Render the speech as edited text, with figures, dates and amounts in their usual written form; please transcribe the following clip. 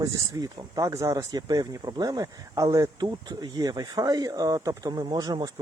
Зі світлом. Так, зараз є певні проблеми, але тут є Wi-Fi, тобто ми можемо.